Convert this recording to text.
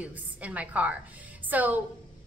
In my car. So.